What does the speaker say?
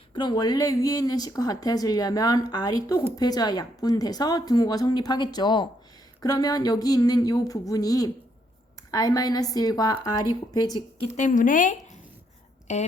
그럼 원래 위에 있는 식과 같아지려면 r이 또 곱해져야 약분돼서 등호가 성립하겠죠. 그러면 여기 있는 이 부분이 r-1과 r이 곱해지기 때문에.